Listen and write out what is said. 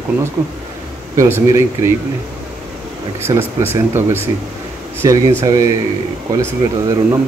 Conozco, pero se mira increíble. Aquí se las presento a ver si alguien sabe cuál es el verdadero nombre.